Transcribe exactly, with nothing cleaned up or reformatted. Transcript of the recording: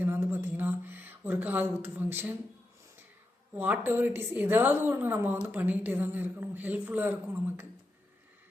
வந்து பார்த்திங்கன்னா ஒரு காது குத்து function, whatever it is, ஏதாவது ஒன்று நம்ம வந்து பண்ணிக்கிட்டே தாங்க இருக்கணும். ஹெல்ப்ஃபுல்லாக இருக்கும் நமக்கு.